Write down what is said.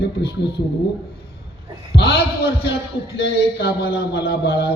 प्रश्न सोडवू. 5 वर्षात कुठल्याही कामाला मला बाळा.